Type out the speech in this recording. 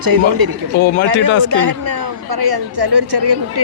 ചെയ്തുകൊണ്ടിരിക്കും. ഓ, multi tasking. ഉദാഹരണം പറയാന്ന് വെച്ചാൽ ഒരു ചെറിയ കുട്ടി.